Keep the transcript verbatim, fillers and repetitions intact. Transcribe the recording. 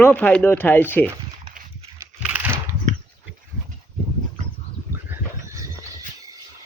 ફાયદો થાય છે.